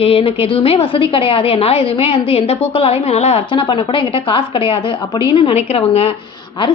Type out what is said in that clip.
எனக்கு எதுவுமே வசதி கிடையாது, என்னால் எதுவுமே வந்து எந்த பூக்களாலையும் என்னால் அர்ச்சனை பண்ணக்கூட என்கிட்ட காசு கிடையாது அப்படின்னு நினைக்கிறவங்க.